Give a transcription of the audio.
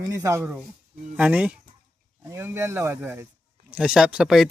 Mini साबरो. आणि आणि येऊन बियान लावायचं आहे. साफसफाई.